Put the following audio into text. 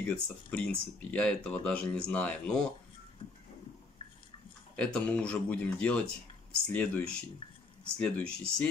Двигаться в принципе, я этого даже не знаю, но это мы уже будем делать в следующей серии.